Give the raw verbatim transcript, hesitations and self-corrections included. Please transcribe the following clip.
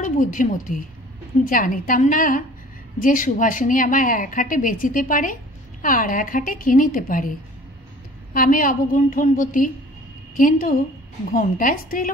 বুদ্ধিমতী, জানিতাম না যে সুভাষিনী আমায় এক হাটে বেচিতে পারে আর এক হাটে কিনিতে পারে। আমি অবগুণ্ঠনবতী, কিন্তু ঘোমটায় স্ত্রীলোক।